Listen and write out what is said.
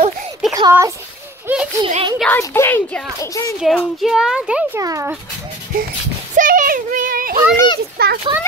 Because it's stranger danger. It's stranger danger. So here's me. Thomas.